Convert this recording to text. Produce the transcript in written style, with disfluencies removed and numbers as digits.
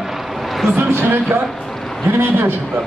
Kızım Şilekan 27 yaşında.